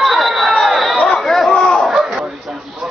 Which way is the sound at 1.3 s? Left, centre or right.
Centre.